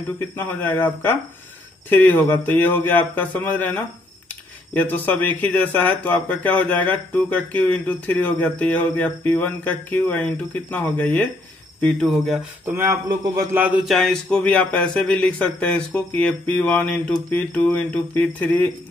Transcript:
Into कितना हो जाएगा आपका 3 होगा। तो ये हो गया आपका, समझ रहे हैं ना, ये तो सब एक ही जैसा है। तो आपका क्या हो जाएगा 2 का क्यूब इंटू 3 हो गया, तो ये हो गया P1 का क्यूब इंटू कितना हो गया ये P2 हो गया। तो मैं आप लोग को बतला दूं, चाहे इसको भी आप ऐसे भी लिख सकते हैं इसको कि ये P1 into P2 into P3।